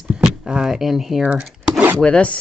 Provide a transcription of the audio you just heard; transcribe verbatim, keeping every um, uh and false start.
uh, in here with us.